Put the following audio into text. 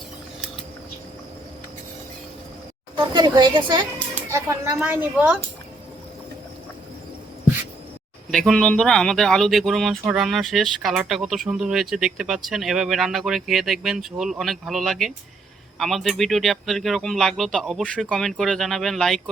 তরকারি হয়ে গেছে, এখন নামাই নিব। দেখুন বন্ধুরা, আমাদের আলু দিয়ে গরু মাংস রান্না শেষ। কালারটা কত সুন্দর হয়েছে দেখতে পাচ্ছেন। এভাবে রান্না করে খেয়ে দেখবেন, ঝোল অনেক ভালো লাগে। আমাদের ভিডিওটি আপনাদের কীরকম লাগলো তা অবশ্যই কমেন্ট করে জানাবেন, লাইক।